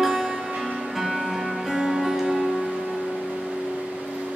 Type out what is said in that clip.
(no speech)